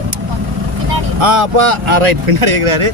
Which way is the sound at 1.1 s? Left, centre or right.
Right.